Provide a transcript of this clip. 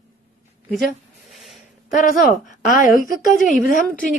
그죠? 따라서 아, 여기 끝까지가 2분의 3루트이니까.